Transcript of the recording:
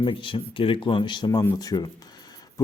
için gerekli olan işlemi anlatıyorum.